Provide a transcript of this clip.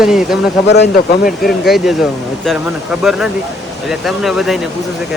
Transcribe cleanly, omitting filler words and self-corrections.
તમને ખબર હોય ને તો કમેન્ટ કરીને કહી દેજો. અત્યારે મને ખબર નથી, એટલે તમને બધાને પૂછું છે કે.